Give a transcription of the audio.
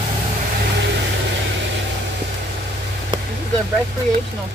This is a recreational